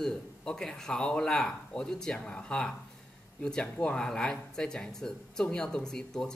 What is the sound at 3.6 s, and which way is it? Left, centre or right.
Speech, left.